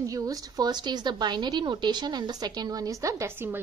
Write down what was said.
Used. First is the binary notation and the second one is the decimal.